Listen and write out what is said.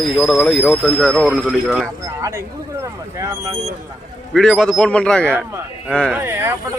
இதோட விலை 25,000 ரூபா வரும்னு சொல்லிக்கிறாங்க. வீடியோ பார்த்து ஃபோன் பண்ணுறாங்க. ஆ.